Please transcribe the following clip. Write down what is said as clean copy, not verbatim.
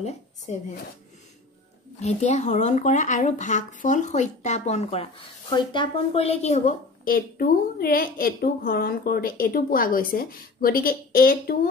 7। এতিয়া হৰণ কৰা আৰু ভাগফল সত্যাপন কৰা। সত্যাপন কৰিলে কি হ'ব? এইটোৰে এইটোক হৰণ কৰোঁতে এইটো পোৱা গৈছে, গতিকে এইটো।